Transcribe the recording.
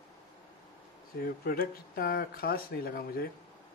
So, product इतना खास नहीं लगा मुझे।